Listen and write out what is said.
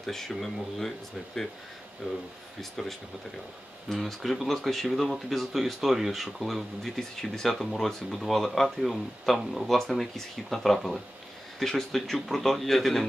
Те, що ми могли знайти в історичних матеріалах. Скажи, будь ласка, чи відомо тобі за ту історію, що коли в 2010 році будували атріум, там, власне, на якийсь хід натрапили? Ти щось тут чув про то, чи ти не